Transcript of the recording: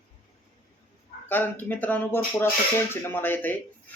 कारण की मित्रांनो, भरपूर असं टेन्शन मला येत आहे.